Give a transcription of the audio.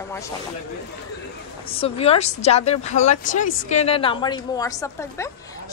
মাশাআল্লাহ। So viewers, যাদের ভালো লাগছে স্ক্রিনে নাম্বার, ইমো, হোয়াটসঅ্যাপ থাকবে।